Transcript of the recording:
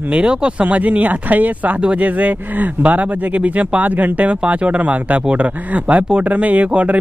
मेरे को समझ ही नहीं आता ये 7 बजे से 12 बजे के बीच में 5 घंटे में 5 ऑर्डर मांगता है पोर्टर। भाई पोर्टर में एक ऑर्डर।